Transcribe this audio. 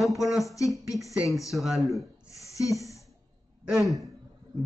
Mon pronostic pick 5 sera le 6, 1,